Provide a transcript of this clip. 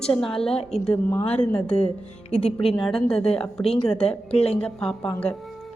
இது மாறினது, இது இப்படி நடந்தது அப்படிங்கிறத பிள்ளைங்க பார்ப்பாங்க.